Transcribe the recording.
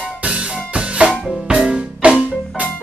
(no speech)